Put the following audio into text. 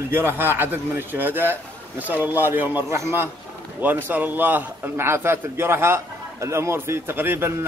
الجرحى عدد من الشهداء، نسأل الله لهم الرحمة ونسأل الله معافاة الجرحى. الأمور في تقريبا.